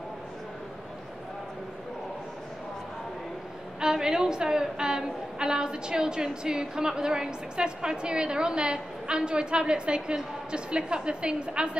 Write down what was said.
It also allows the children to come up with their own success criteria. They're on their Android tablets, they can just flick up the things as